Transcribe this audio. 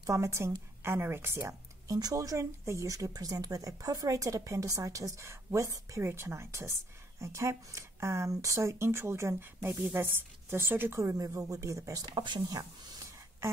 Vomiting, anorexia. In children, they usually present with a perforated appendicitis with peritonitis. Okay, so in children, maybe the surgical removal would be the best option here.